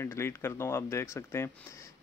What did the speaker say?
Delete करता हूँ, आप देख सकते हैं।